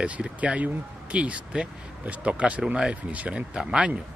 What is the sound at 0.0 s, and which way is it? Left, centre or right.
Speech, right.